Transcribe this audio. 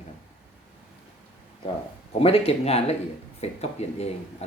นะครับ ก็ผมไม่ได้เก็บงานละเอียดเฟกก็เปลี่ยนเอง